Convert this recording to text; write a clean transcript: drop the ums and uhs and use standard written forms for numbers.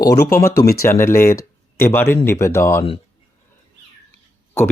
অনুপমা তুমি চ্যানেলের এবারের নিবেদন। কবি।